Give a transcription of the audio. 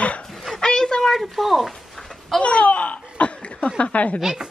I need somewhere to pull. Oh, God. It's